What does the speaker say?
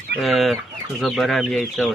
Заберемо яйце.